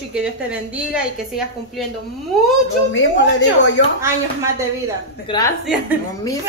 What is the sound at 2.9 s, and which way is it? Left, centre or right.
Speech, left.